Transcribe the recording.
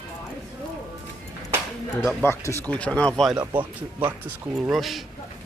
We got back to school, trying to avoid that back to school rush.